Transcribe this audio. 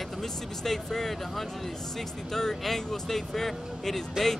At the Mississippi State Fair, the 163rd Annual State Fair. It is day